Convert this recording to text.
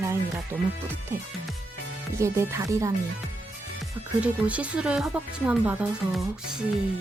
라인이라 너무 뿌듯해요. 이게 내 다리라니. 그리고 시술을 허벅지만 받아서 혹시.